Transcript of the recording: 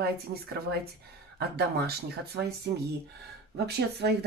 Не скрывайте от домашних, от своей семьи, вообще от своих.